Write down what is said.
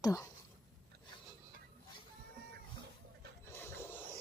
Ito.